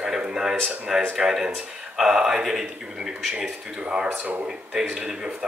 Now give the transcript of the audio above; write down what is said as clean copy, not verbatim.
Kind of nice guidance. Ideally, you wouldn't be pushing it too hard, so it takes a little bit of time.